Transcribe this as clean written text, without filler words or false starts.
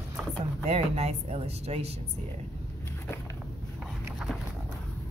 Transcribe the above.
Some very nice illustrations here.